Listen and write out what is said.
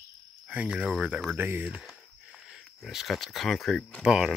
Hanging over that were dead. But it's got the concrete bottom.